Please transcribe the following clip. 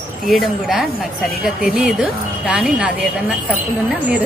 తీయడం కూడా నాకు సరిగా తెలియదు, కానీ నాది ఏదన్నా తప్పులున్నా మీరు.